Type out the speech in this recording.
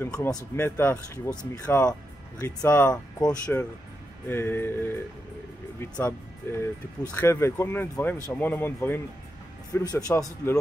אתם יכולים לעשות מתח, שכיבות סמיכה, ריצה, כושר, ריצה, טיפוס חבל, כל מיני דברים, יש המון המון דברים אפילו שאפשר לעשות ללא.